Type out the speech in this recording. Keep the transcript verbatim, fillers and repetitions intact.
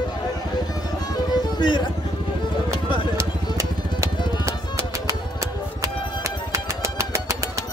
Mira.